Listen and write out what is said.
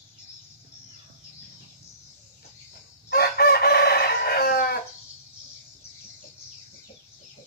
(no speech)